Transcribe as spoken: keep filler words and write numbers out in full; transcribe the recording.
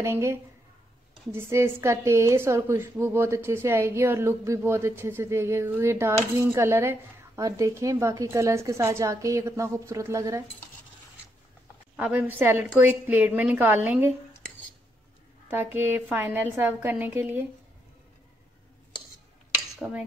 करेंगे, जिससे इसका टेस्ट और खुशबू बहुत अच्छे से आएगी और लुक भी बहुत अच्छे से देगी। ये dark green colour है और देखें बाकी कलर्स के साथ जाके ये कितना खूबसूरत लग रहा है। अब हम सैलड को एक प्लेट में निकाल लेंगे ताकि फाइनल सर्व करने के लिए। इसको मैं।